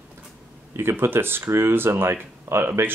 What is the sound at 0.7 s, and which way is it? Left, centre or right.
Speech, right.